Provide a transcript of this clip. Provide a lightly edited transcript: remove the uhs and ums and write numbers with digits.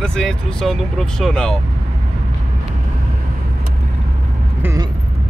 Sem a instrução de um profissional.